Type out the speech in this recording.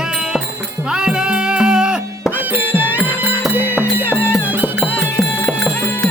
பால.